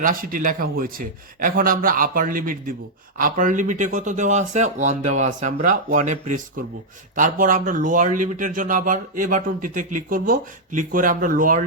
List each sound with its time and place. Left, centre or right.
0.0 s speech: right